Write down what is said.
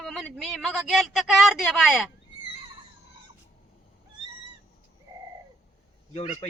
म्हणत मी मग गेल तर काय अर्ध्या बाया. एवढं.